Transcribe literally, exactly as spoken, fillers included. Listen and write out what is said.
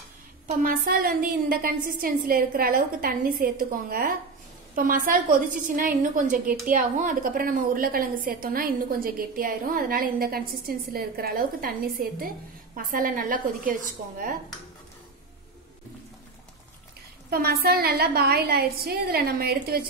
இப்போ மசால் வந்து இந்த கன்சிஸ்டன்சியில் இருக்கிற அளவுக்கு தண்ணி சேர்த்துக்கோங்க. இப்போ மசால் கொதிச்சிச்சின்னா இன்னும் கொஞ்சம் கெட்டியாகும். அதுக்கப்புறம் நம்ம உருளைக்கிழங்கு சேர்த்தோம்னா இன்னும் கொஞ்சம் கெட்டியாயிரும். அதனால இந்த கன்சிஸ்டன்சியில் இருக்கிற அளவுக்கு தண்ணி சேர்த்து மசாலா நல்லா கொதிக்க வச்சுக்கோங்க. இப்போ மசாலா நல்லா பாயில் ஆயிடுச்சு. இதில் நம்ம எடுத்து வச்சு